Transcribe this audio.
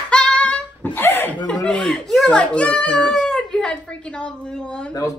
We literally You were like, yeah! You had freaking all blue on. That was